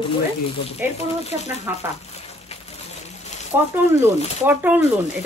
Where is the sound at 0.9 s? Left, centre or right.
Left.